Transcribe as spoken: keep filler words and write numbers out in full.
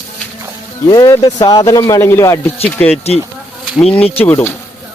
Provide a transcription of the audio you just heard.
ഏത് സാധനം വേണമെങ്കിലും അടിച്ച് കയറ്റി മിന്നിച്ച് വിടും.